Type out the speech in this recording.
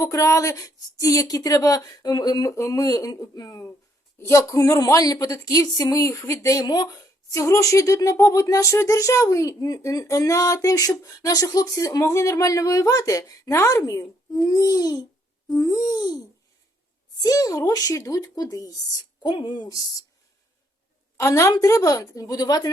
Покрали, ті, які треба, ми, як нормальні податківці, ми їх віддаємо. Ці гроші йдуть на побут нашої держави, на те, щоб наші хлопці могли нормально воювати, на армію? Ні, ні. Ці гроші йдуть кудись, комусь. А нам треба будувати.